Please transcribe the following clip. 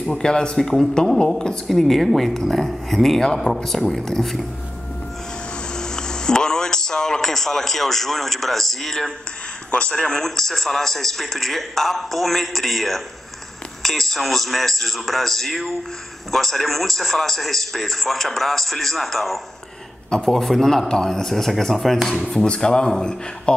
Porque elas ficam tão loucas que ninguém aguenta, né? Nem ela própria se aguenta, enfim. Boa noite, Saulo. Quem fala aqui é o Júnior de Brasília. Gostaria muito que você falasse a respeito de apometria. Quem são os mestres do Brasil? Gostaria muito que você falasse a respeito. Forte abraço, Feliz Natal. A porra foi no Natal ainda, essa questão foi antiga. Fui buscar lá longe.